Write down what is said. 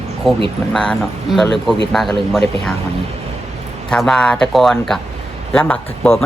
โควิดมันมาเนาะ ก็เริ่มโควิดมาก็เลยบ่ได้ไปหาหอย ถามว่าแต่ก่อนก็ลำบากคักบ่